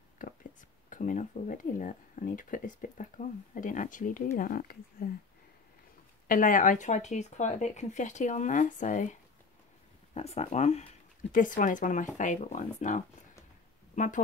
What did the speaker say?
Got bits coming off already, look. I need to put this bit back on. I didn't actually do that because Allayia, I tried to use quite a bit of confetti on there, so that's that one. This one is one of my favourite ones. Now, my poor